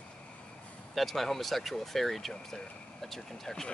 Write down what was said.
That's my homosexual fairy jump there. That's your contextual.